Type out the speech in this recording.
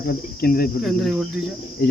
কেন্দ্রে ভোট কেন্দ্রে ভোট দিয়েছে। এই।